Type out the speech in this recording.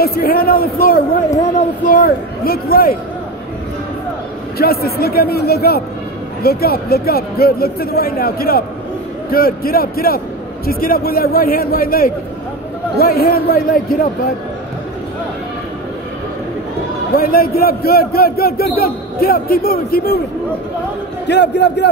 Place your hand on the floor, right hand on the floor. Look right. Justice, look at me, look up. Look up, look up. Good. Look to the right now. Get up. Good. Get up, get up. Just get up with that right hand, right leg. Right hand, right leg. Get up, bud. Right leg, get up. Good, good, good, good, good. Get up. Keep moving, keep moving. Get up, get up, get up.